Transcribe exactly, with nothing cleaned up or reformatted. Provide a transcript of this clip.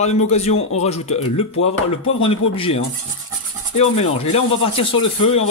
Par la même occasion, on rajoute le poivre. Le poivre, on n'est pas obligé, hein. Et on mélange. Et là, on va partir sur le feu et on va